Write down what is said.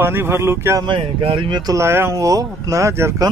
पानी भर लूँ क्या मैं? गाड़ी में तो लाया हूँ वो अपना जरकन।